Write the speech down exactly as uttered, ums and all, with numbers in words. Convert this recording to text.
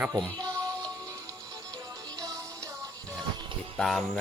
ครับผม ติดตาม